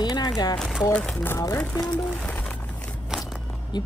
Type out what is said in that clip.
Then I got 4 smaller candles. You